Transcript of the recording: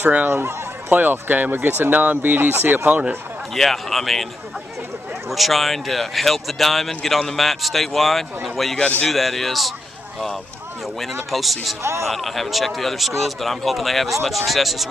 Round playoff game against a non-BDC opponent. Yeah, I mean, we're trying to help the Diamond get on the map statewide, and the way you got to do that is, win in the postseason. I haven't checked the other schools, but I'm hoping they have as much success as